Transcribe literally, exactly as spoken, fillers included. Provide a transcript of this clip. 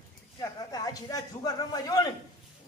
કાકા, આખી રાત જુગાર રમવા ગયો ને.